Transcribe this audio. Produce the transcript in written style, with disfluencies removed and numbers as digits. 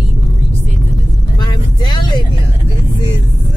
Even reach St. Elizabeth. I'm telling you, this is.